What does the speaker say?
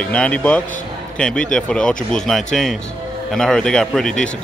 90 bucks. Can't beat that for the Ultraboost 19s. And I heard they got pretty decent